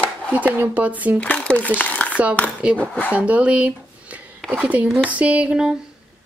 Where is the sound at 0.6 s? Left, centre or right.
Centre.